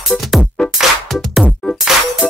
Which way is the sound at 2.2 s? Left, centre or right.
Left.